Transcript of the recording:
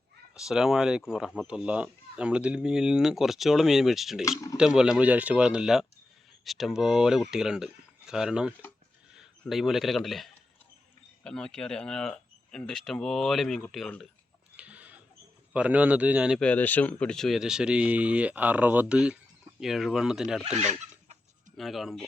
അസ്സലാമു അലൈക്കും വറഹ്മത്തുള്ളാഹി. നമ്മളിതിൽ മീനിൽ നിന്ന് കുറച്ചോളം മീൻ മേടിച്ചിട്ടുണ്ട്. ഇഷ്ടം പോലെ, നമ്മൾ വിചാരിച്ച പോലെ ഒന്നുമില്ല, ഇഷ്ടം പോലെ കുട്ടികളുണ്ട്. കാരണം ഈ മൂലക്കലെ കണ്ടില്ലേ, നോക്കിയാൽ അറിയാം, അങ്ങനെ ഉണ്ട്, ഇഷ്ടം പോലെ മീൻ കുട്ടികളുണ്ട്. പറഞ്ഞു വന്നത്, ഞാനിപ്പോൾ ഏകദേശം പിടിച്ചു, ഏകദേശം ഒരു 60-70 എണ്ണത്തിന്റെ അടുത്തുണ്ടാവും അങ്ങനെ കാണുമ്പോൾ.